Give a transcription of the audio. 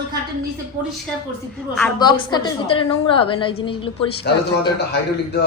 খাটের নিচে পরিষ্কার করছি পুরো। আর বক্স খাটের ভিতরে নোংরা হবে না, ওই জিনিসগুলো পরিষ্কার। তাহলে তোমাদের একটা হাইড্রোলিক দেওয়া।